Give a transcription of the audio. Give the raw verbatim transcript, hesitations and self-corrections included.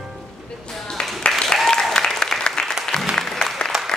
Good job.